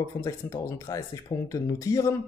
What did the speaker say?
von 16.030 Punkte notieren.